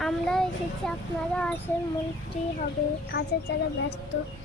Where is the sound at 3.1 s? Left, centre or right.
Left.